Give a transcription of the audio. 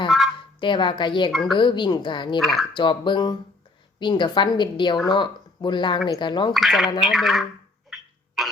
แต่ว่าก็แยกเบิ่งเด้อ วิ่งก็นี่ล่ะ จอบเบิ่ง วิ่งก็ฟันเม็ดเดียวเนาะ บนล่างนี่ก็ลองพิจารณาเบิ่ง มัน